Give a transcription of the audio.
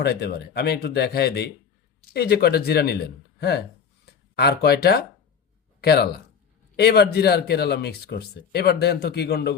ঘটাইতে পারে। আমি একটু দেখাই দিই। এই যে কয়টা জিরা নিলেন, হ্যাঁ, আর কয়টা কেরালা। এবার জিরা আর কেরালা মিক্স করছে। এবার দেখেন তো কি গন্ডগোল।